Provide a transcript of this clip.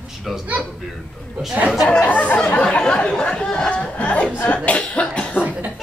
She doesn't have a beard, though. But she does have.